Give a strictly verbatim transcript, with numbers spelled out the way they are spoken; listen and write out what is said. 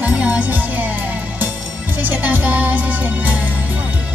朋友，谢谢，谢谢大哥，谢谢你们。